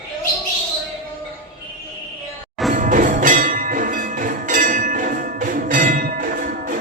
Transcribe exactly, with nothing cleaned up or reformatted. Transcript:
(no speech)